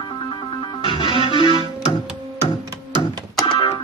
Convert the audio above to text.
(no speech)